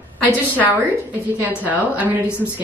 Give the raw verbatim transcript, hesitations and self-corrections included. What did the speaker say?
I just showered, if you can't tell. I'm gonna do some skin.